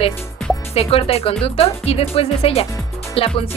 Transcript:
3. Se corta el conducto y después se sella. La punción.